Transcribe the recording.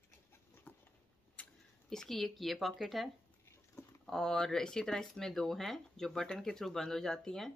इसकी एक ये पॉकेट है और इसी तरह इसमें दो हैं जो बटन के थ्रू बंद हो जाती हैं।